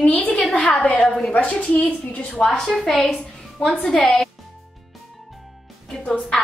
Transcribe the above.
You need to get in the habit of when you brush your teeth, you just wash your face once a day. Get those